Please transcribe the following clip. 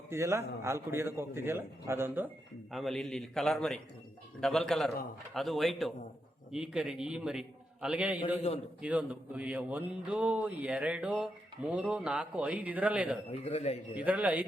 ಹೋಗ್ತಿದೆಯಲ್ಲ, ಹಾಲು ಕುಡಿಯೋದಕ್ಕೆ ಹೋಗ್ತಿದೆಯಲ್ಲ, ಅದೊಂದು. ಆಮೇಲೆ ಇಲ್ಲಿ ಕಲರ್ ಮರಿ, ಡಬಲ್ ಕಲರ್, ಅದು ವೈಟು. ಈ ಕರಿ, ಈ ಮರಿ ಅಲ್ಲಿಗೆ ಇದೊಂದು, 1, 2, 3, 4, 5 ಇದರಲ್ಲೇ ಇದಾವೆ. ಇದರಲ್ಲೇ ಐದು. ಇದರಲ್ಲೇ ಐದು.